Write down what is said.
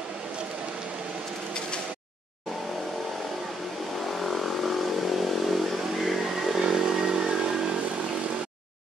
(no speech)